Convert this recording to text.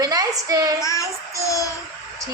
Nice day. Nice day.